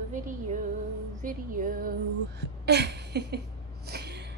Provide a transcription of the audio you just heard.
Video, video.